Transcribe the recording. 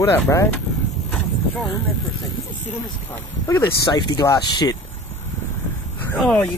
What up, bro? Try in there for a second. You can sit in this cunt. Look at this safety glass shit. Oh, you.